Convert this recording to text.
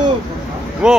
Mo.